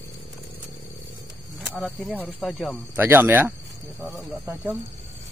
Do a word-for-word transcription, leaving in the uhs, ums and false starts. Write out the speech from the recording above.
Alat ini harus tajam. Tajam ya. Ya, kalau nggak tajam.